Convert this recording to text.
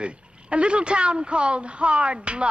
A little town called Hard Luck.